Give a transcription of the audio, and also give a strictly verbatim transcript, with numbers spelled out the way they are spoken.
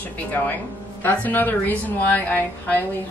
Should be going. That's another reason why I highly,